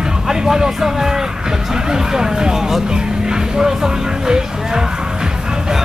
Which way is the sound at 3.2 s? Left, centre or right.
Right.